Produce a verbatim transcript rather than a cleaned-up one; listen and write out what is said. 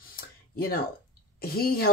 You know, he helped.